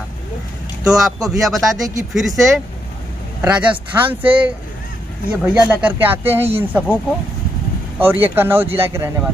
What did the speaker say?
तो आपको भैया बता दें कि फिर से राजस्थान से ये भैया लेकर के आते हैं इन सबों को, और ये कन्नौज जिला के रहने वाले।